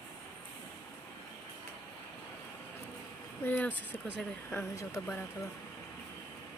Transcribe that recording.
Mas eu não sei se você consegue arranjar outra barata lá.